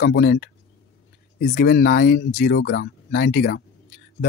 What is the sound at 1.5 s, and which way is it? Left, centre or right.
Speech, left.